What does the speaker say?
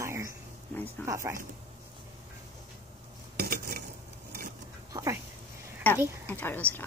Fire. Mine's not. Hot fry. Hot fry. Ready? Oh, I thought it was a dog.